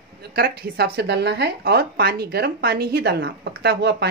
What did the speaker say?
Correct हिसाब से डालना है और पानी, गर्म पानी ही डालना, पकता हुआ पानी।